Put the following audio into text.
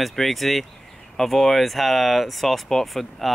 Is Briggsy. I've always had a soft spot for